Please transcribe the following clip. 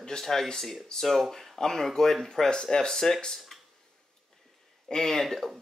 Just how you see it. So I'm going to go ahead and press F6. And